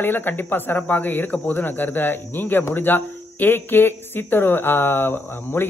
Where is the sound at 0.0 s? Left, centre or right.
Left.